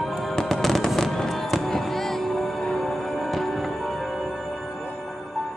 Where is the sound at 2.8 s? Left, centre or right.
Centre.